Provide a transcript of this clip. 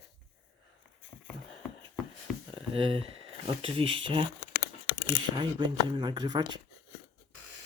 Oczywiście dzisiaj będziemy nagrywać.